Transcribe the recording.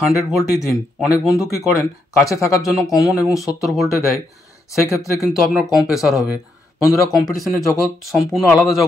100 ভোল্টই দিন। অনেক বন্ধু কী করেন, কাছে থাকার জন্য কমন এবং 70 ভোল্টে দেয়, সেক্ষেত্রে কিন্তু আপনার কম প্রেসার হবে। বন্ধুরা, কম্পিটিশনের জগৎ সম্পূর্ণ আলাদা জগৎ।